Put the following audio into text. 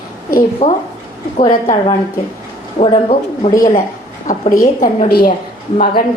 இப்போ கூரத்தாழ்வானுக்கு உடம்பு முடியலை. அப்படியே தன்னுடைய மகன்கள்.